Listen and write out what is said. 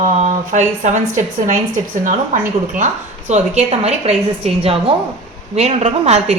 5, 7 steps, 9 ஸ்டெப்ஸ்னாலும் பண்ணி கொடுக்கலாம். So அதுக்கேற்ற மாதிரி ப்ரைஸஸ் சேஞ்ச் ஆகும். வேணுன்றவங்க மேலே.